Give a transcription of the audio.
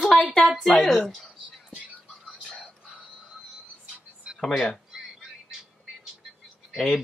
Like that too. Like, come again. A.